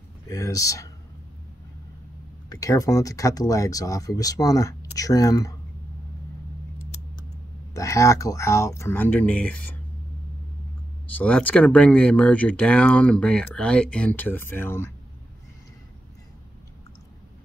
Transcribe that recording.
Is be careful not to cut the legs off. We just want to trim the hackle out from underneath. So that's going to bring the emerger down and bring it right into the film.